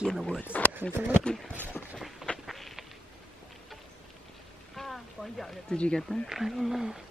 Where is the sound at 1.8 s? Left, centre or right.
Left.